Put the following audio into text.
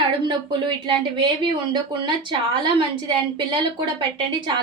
నడుము నొప్పులు ఇట్లాంటివి ఏవి ఉండకుండా చాలా మంచిది. అండ్ పిల్లలకు కూడా పెట్టండి, చాలా.